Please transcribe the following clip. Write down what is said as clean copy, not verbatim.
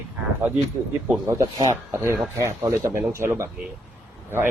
เพราะญี่ปุ่นเขาจะแคบประเทศเขาแคบเขาเลยจำเป็นต้องใช้รถแบบนี้ แล้ว